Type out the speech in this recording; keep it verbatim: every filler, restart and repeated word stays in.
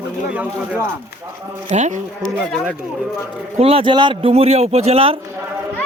হ্যাঁ, খুলনা জেলার ডুমুরিয়া উপজেলার।